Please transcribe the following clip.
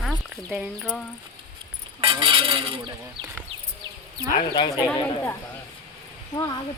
ಹಾಕ್ರದೇನ್ರೋ? ಆಗುತ್ತೆ, ಆಗುತ್ತೆ. ಹ್ಞೂ, ಆಗುತ್ತೆ.